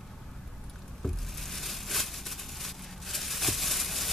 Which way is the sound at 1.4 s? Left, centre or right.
Centre.